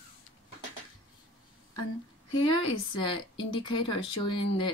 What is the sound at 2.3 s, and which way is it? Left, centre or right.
Speech, centre.